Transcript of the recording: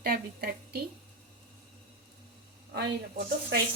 அப்படி தட்டி ஆயிலில் போட்டு ஃப்ரை.